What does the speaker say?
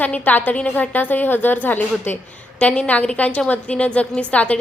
तातडीने घटनास्थळी हजर झाले होते. त्यांनी नागरिकांच्या मदतीने जखमीस तातडीने.